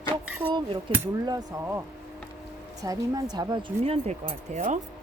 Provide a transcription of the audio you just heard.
조금 이렇게 눌러서 자리만 잡아주면 될 것 같아요.